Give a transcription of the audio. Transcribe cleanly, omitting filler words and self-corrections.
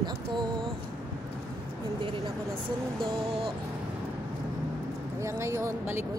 Ako. Hindi rin ako nasundo. Kaya ngayon, balik ulit.